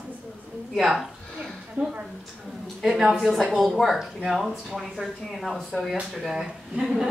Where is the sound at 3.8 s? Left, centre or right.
Centre.